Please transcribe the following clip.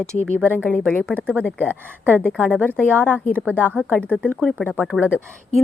பற்றிய விவரங்களை வெளிப்படுத்துவதற்கு தனது கணவர் தயாராக இருப்பதாக கடிதத்தில் குறிப்பிடப்பட்டுள்ளது.